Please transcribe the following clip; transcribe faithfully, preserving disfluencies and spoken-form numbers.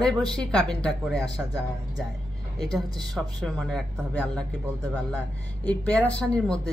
বসেই কাবিনটা করে আসা যায়। এটা হচ্ছে সবসময় মনে রাখতে হবে, আল্লাহকে বলতে হবে, আল্লাহ এই প্যারাশানির মধ্যে।